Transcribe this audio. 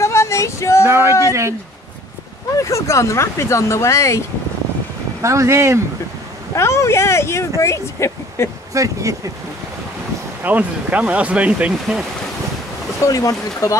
Come on, they should. No, I didn't. Well, we could go on the rapids on the way. That was him. Oh yeah, you agreed to it. So did you. I wanted the camera, that was the main thing. I only wanted to come